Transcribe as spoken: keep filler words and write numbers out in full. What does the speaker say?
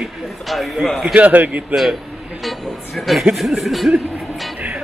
Sekali doang. Gitu.